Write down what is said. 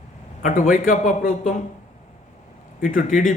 అటు వైకాపా ప్రభుత్వం, ఇటు టీడీపీ.